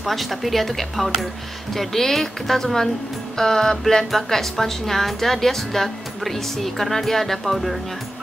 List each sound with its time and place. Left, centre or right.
0.0 s a woman's voice: centre